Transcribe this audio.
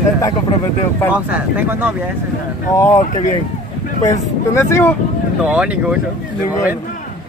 Está comprometido, O sea, tengo novia, esa es la... Oh, qué bien. Pues, ¿tenés hijos? No, ninguno. De momento.